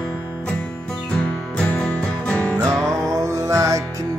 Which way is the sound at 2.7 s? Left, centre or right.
Centre.